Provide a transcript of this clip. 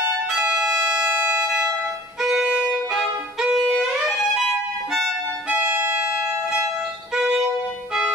(no speech)